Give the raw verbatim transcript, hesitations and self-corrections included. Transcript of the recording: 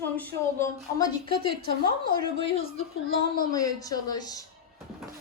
Mamiş oğlum. Ama dikkat et, tamam mı? Arabayı hızlı kullanmamaya çalış.